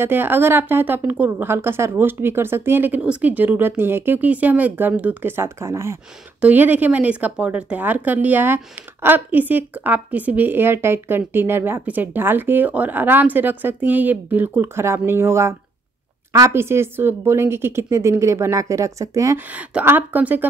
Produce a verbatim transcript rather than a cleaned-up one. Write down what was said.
जाते हैं। अगर आप चाहें तो आप इनको हल्का सा रोस्ट भी कर सकती हैं, लेकिन उसकी ज़रूरत नहीं है क्योंकि इसे हमें गर्म दूध के साथ खाना है। तो ये देखिए मैंने इसका पाउडर तैयार कर लिया है। अब इसे आप किसी भी air tight container में आप इसे डाल के और आराम से रख सकती हैं, ये बिल्कुल ख़राब नहीं होगा। आप इसे बोलेंगे कि कितने दिन के लिए बना के रख सकते हैं, तो आप कम से कम।